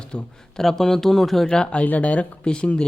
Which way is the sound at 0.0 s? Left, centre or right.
Left.